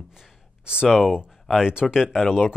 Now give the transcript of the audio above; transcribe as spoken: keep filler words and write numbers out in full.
So I took it at a local